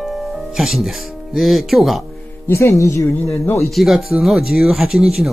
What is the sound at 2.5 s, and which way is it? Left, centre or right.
Speech, left.